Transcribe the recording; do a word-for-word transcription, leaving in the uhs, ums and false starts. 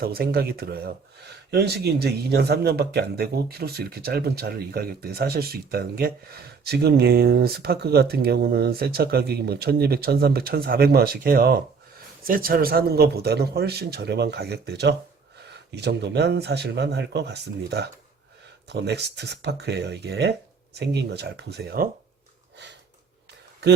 생각이 들어요. 연식이 이제 이 년, 삼 년밖에 안 되고 키로수 이렇게 짧은 차를 이 가격대에 사실 수 있다는 게, 지금 얘 스파크 같은 경우는 새 차 가격이 뭐 천이백, 천삼백, 천사백만 원씩 해요. 새 차를 사는 것보다는 훨씬 저렴한 가격대죠. 이 정도면 사실만 할 것 같습니다. 더 넥스트 스파크예요. 이게 생긴 거 잘 보세요.